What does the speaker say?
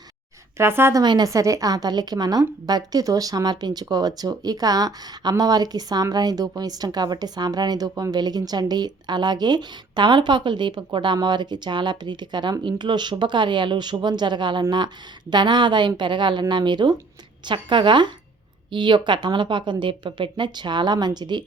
ప్రసాదమైనా సరే ఆ తల్లికి మనం భక్తితో సమర్పించుకోవచ్చు. ఇక అమ్మవారికి సాంబ్రాణి ధూపం ఇష్టం కాబట్టి సాంబ్రాణి ధూపం వెలిగించండి. అలాగే తమలపాకుల దీపం కూడా అమ్మవారికి చాలా ప్రీతికరం. ఇంట్లో శుభకార్యాలు శుభం జరగాలన్నా, ధన ఆదాయం పెరగాలన్నా మీరు చక్కగా ఈ యొక్క తమలపాకం దీపం పెట్టిన చాలా మంచిది.